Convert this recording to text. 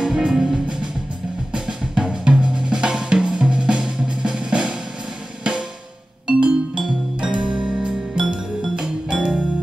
(no speech)